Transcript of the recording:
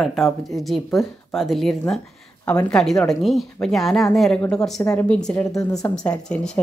കേട്ടോ ജീപ്പ്. അപ്പോൾ അതിലിരുന്ന് അവൻ കടി തുടങ്ങി. അപ്പോൾ ഞാൻ ആ നേരം കൊണ്ട് കുറച്ച് നേരം ബിൻസിന്റെ അടുത്ത് നിന്ന് സംസാരിച്ചതിന് ശേഷം.